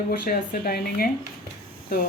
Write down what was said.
বসে আছে ডাইনিংয়ে। তো।